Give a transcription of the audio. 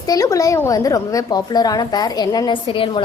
தெலுங்குல இவங்க வந்து ரொம்பவே பாப்புலரான பேர். என்னென்ன சீரியல் மூலம்.